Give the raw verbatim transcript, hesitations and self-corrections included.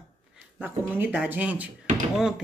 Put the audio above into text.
Da comunidade, gente. Ontem.